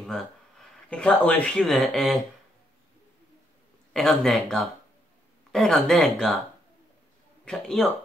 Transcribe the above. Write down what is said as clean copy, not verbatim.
Che cavolo, Film è Candegga. È Candegga. Cioè, io.